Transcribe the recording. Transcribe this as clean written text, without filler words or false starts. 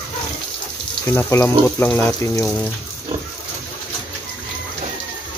Pinapalambot lang natin yung